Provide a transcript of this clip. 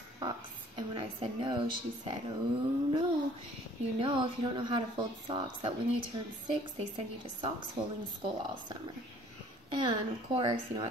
Socks. And when I said no, she said, oh no, you know, if you don't know how to fold socks, that when you turn 6, they send you to socks folding school all summer. And of course, you know,